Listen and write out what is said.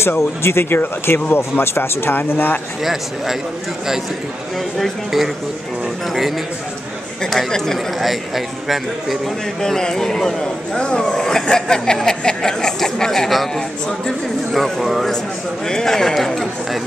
So do you think you're capable of a much faster time than that? Yes, I think very good for training. I think I run very good for Chicago. No, for Tokyo. I